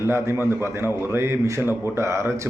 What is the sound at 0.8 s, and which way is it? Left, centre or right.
Speech, right.